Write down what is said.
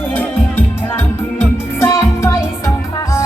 กลางคืนแสงไฟส่องตา